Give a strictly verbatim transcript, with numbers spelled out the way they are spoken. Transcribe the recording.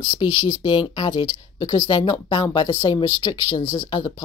Species being added because they're not bound by the same restrictions as other.